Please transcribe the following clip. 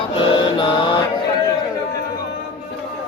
Satnam.